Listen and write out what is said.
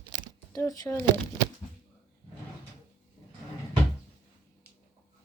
Dur şöyle yapayım.